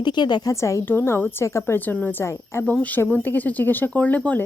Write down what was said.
এদিকে দেখা যায় ডোনাও চেক আপের জন্য যায় এবং সেবন্তী কিছু জিজ্ঞাসা করলে বলে,